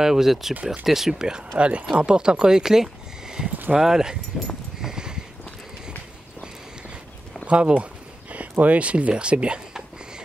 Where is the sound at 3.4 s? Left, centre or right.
Centre.